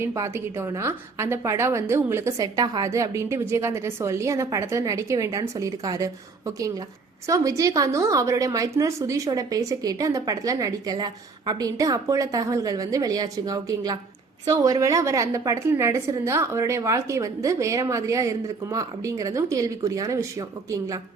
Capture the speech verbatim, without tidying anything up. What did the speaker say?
பார்த்துக்கிட்டோம்னா அந்த படம் வந்து உங்களுக்கு செட் ஆகாது அப்படின்ட்டு விஜயகாந்த் சொல்லி அந்த படத்துல நடிக்க வேண்டாம்னு சொல்லியிருக்காரு. ஓகேங்களா? ஸோ விஜயகாந்தும் அவருடைய மைத்துனர் சுதீஷோட பேச்சை கேட்டு அந்த படத்துல நடிக்கல அப்படின்ட்டு அப்போ உள்ள தகவல்கள் வந்து வெளியாச்சுங்க. ஓகேங்களா? ஸோ ஒருவேளை அவர் அந்த படத்துல நடிச்சிருந்தா அவருடைய வாழ்க்கை வந்து வேற மாதிரியா இருந்திருக்குமா அப்படிங்கிறதும் கேள்விக்குறியான விஷயம். ஓகேங்களா?